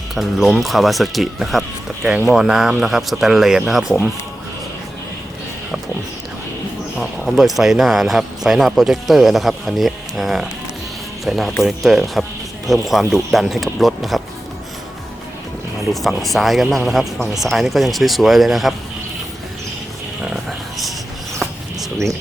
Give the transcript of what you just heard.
กันล้มคาวาซากินะครับตะแกรงหม้อน้ำนะครับสแตนเลสนะครับผม ครับผม พร้อมด้วยไฟหน้านะครับ ไฟหน้าโปรเจคเตอร์นะครับอันนี้ ไฟหน้าโปรเจคเตอร์ครับเพิ่มความดุดันให้กับรถนะครับ มาดูฝั่งซ้ายกันบ้างนะครับ ฝั่งซ้ายนี่ก็ยังสวยๆเลยนะครับ สวิง